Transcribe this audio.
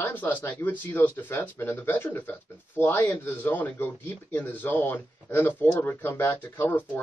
Times last night, you would see those defensemen and the veteran defensemen fly into the zone and go deep in the zone, and then the forward would come back to cover for